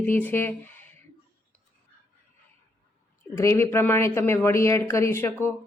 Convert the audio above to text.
લીધી છે. ગ્રેવી પ્રમાણે તમે વડી એડ કરી શકો.